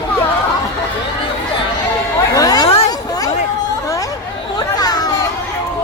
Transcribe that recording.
เฮ้ยเฮ้ยเฮ้ยพูดจา